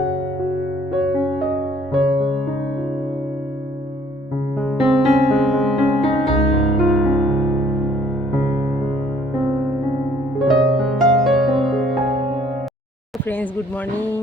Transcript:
Friends, good morning.